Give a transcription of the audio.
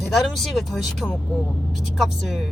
배달 음식을 덜 시켜 먹고 PT 값을.